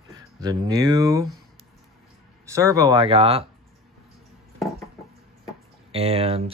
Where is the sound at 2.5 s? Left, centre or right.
Centre.